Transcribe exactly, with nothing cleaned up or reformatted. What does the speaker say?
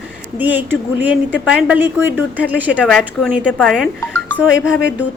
দিয়ে একটু গুলিয়ে নিতে পারেন, বা লিকুইড দুধ থাকলে সেটাও অ্যাড করে নিতে পারেন। সো এভাবে দুধ।